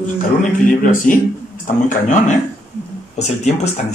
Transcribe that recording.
Buscar un equilibrio así está muy cañón, ¿eh? O sea, el tiempo es tan